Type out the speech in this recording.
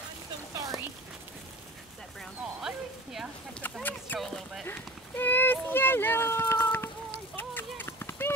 I'm so sorry. Is that brown? Aw, yeah, I took on his toe a little bit. There's yellow. Oh, yes.